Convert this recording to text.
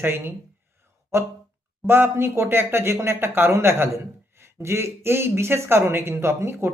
পৌঁছায়নি, বা আপনি কোর্টে একটা যে কোনো একটা কারণ দেখালেন যে এই বিশেষ কারণে কিন্তু আপনি কোর্টে।